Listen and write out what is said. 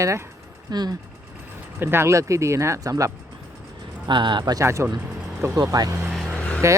นะ เป็นทางเลือกที่ดีนะฮะสำหรับ ประชาชนทั่วไป